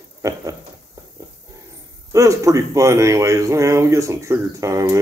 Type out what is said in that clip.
This is pretty fun anyways. Man, we get some trigger time.